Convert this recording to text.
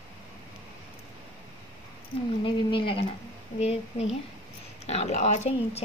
នេះវាមានលក្ខណៈវានេះអត់ល្អចឹងយើង។